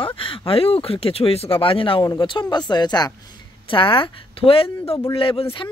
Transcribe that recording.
아유, 그렇게 조회수가 많이 나오는 거 처음 봤어요. 자, 도엔도 물랩은